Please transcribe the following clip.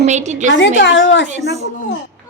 মেয়েটি ড্রেস। আরে তো আরো আছে না।